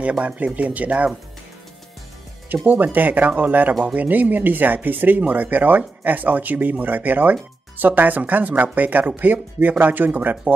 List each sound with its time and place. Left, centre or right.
0.6 s speech: right
2.5 s speech: right